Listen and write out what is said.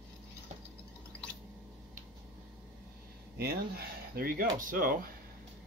And there you go. So